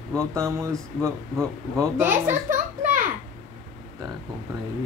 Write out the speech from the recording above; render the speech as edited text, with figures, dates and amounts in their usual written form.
Voltamos, voltamos. Deixa eu comprar. Tá, compra aí.